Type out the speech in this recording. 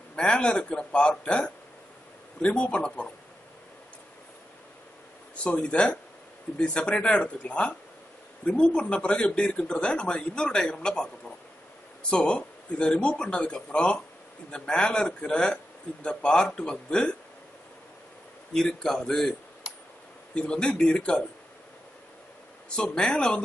மேலே இருக்கிற பார்ட்டை ரிமூவ் பண்ண போறோம். ஸோ இதை இப்படி செப்பரேட்டா எடுத்துக்கலாம். ரிமூவ் பண்ண பிறகு எப்படி இருக்குன்றத நம்ம இன்னொரு டயக்ராம்ல பார்க்க போறோம். ஸோ இதை ரிமூவ் பண்ணதுக்கு அப்புறம் இந்த மேல இருக்கிற இந்த பார்ட் வந்து இருக்காது, இது வந்து இப்படி இருக்காது. ஸோ மேல வந்து